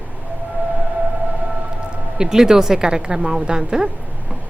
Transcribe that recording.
இட்லி தோசைக்கு அரைக்கிற மாவு தான் இது.